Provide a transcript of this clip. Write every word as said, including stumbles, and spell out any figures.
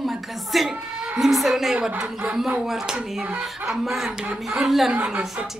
Magasin. Nimse ɗo nayi waddungo, amma o warti neeɓi. Amma hande ɗo mi hollan mo no foti.